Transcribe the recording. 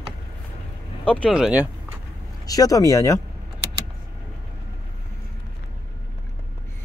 Obciążenie. Światła mijania.